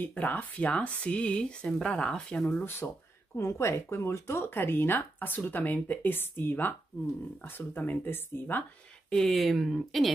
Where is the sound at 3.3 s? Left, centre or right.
Left.